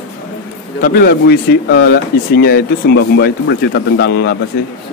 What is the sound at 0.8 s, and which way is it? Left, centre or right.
Speech, left.